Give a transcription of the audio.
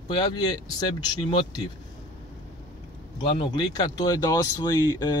Pojavljuje sebični motiv glavnog lika, to je da osvoji